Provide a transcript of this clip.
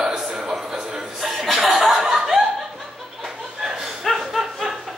안 했으면 완벽한 설명이 됐을 텐데.